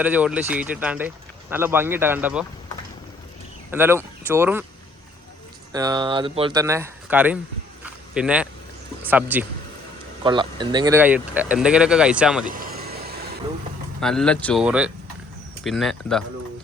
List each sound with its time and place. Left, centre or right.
0.0 s speech: centre
3.7 s speech: centre
5.7 s speech: centre
12.5 s vehicle: right
14.0 s speech: centre